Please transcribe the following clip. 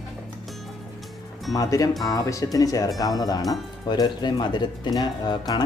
മധുരം ആവശ്യത്തിന് ചേർക്കാവുന്നതാണ്. ഓരോരുത്തരുടെയും മധുരത്തിന്.